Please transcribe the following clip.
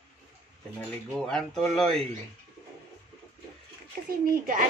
Pinaliguan tuloy. Kasi nihigaan.